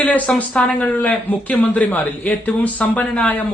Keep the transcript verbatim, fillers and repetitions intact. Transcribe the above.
സംസ്ഥാനങ്ങളിലെ മുഖ്യമന്ത്രിമാരിൽ ഏറ്റവും സമ്പന്നനായ.